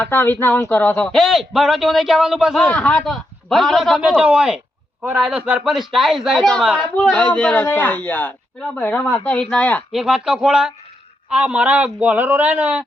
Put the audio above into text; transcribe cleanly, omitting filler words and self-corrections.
આવતા રીતના આમ કરો છો. એ બરો જેવું નહીં કહેવાનું પછી. હા તો ભાઈ મારે ગમે તે હોય. ખોરા તો સરપંચ સ્ટાઈલ છે અરે તમારે. ભાઈ બાબુ એમ કરે છે યાર. પેલા બૈરા મારતા રીતના આયા. એક વાત કહું ખોળા, આ મારા બોલરો રહે ને.